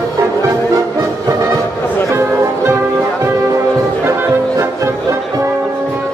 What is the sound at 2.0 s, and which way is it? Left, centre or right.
Music, right.